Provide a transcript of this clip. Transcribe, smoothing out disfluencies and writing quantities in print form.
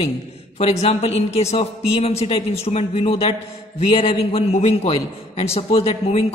For example, in case of PMMC type instrument, we know that we are having one moving coil, and suppose that moving